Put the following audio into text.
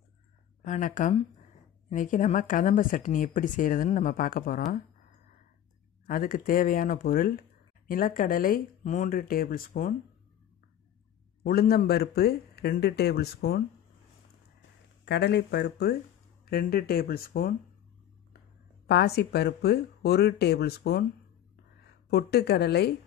வணக்கம். இன்றைக்கி நம்ம கதம்ப சட்னி எப்படி செய்கிறதுன்னு நம்ம பார்க்க போகிறோம். அதுக்கு தேவையான பொருள்: நிலக்கடலை 3 டேபிள் ஸ்பூன், உளுந்தம்பருப்பு 2 டேபிள் ஸ்பூன், கடலைப்பருப்பு 2 டேபிள் ஸ்பூன், பாசிப்பருப்பு 1 டேபிள் ஸ்பூன், பொட்டுக்கடலை.